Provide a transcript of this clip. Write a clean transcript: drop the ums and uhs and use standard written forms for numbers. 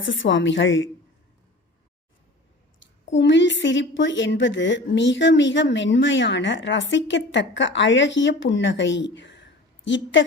சுவாமிகள். குமிழ் சிரிப்பு என்பது மிக மிக மென்மையான ரசிக்கத்தக்க அழகிய புன்னகை.